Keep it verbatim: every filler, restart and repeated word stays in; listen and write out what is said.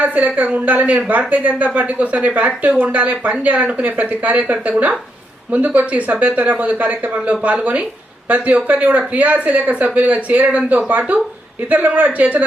క్రియాశీలకంగా ఉండాలి. నేను భారతీయ జనతా పార్టీ కోసం రేపు యాక్టివ్గా ఉండాలి, పనిచేయాలనుకునే ప్రతి కార్యకర్త కూడా ముందుకొచ్చి సభ్యత్వ నమోదు కార్యక్రమంలో పాల్గొని ప్రతి ఒక్కరిని కూడా క్రియాశీలక సభ్యులుగా చేరడంతో పాటు ఇతరులు కూడా చేర్చడం.